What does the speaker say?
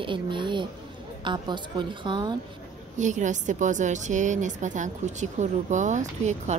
علمیه عباس قلی خان، یک راسته بازارچه نسبتاً کوچیک و روباز توی.